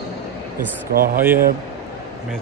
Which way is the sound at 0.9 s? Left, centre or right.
Right.